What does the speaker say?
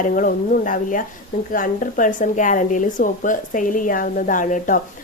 കാര്യങ്ങളൊന്നും ഉണ്ടാവില്ല. നിങ്ങൾക്ക് 100% ഗ്യാരണ്ടിയിൽ സോപ്പ് സെയിൽ ചെയ്യാവുന്നതാണ് കേട്ടോ.